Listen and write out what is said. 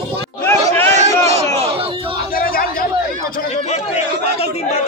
আপনারা যান, যান, পেছনে।